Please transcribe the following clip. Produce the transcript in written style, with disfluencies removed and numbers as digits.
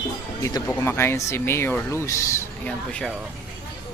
Dito po kumakain si Mayor Luz. Ayan po siya, oh.